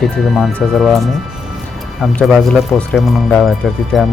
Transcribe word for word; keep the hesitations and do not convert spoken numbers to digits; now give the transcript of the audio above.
येथील माणसं सर्व आम्ही आमच्या बाजूला पोसरे म्हणून गाव आहे, तर तिथे आम्ही.